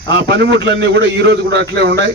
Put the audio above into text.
ఆ పనిముట్లన్నీ కూడా ఈ రోజు కూడా అట్లే ఉన్నాయి.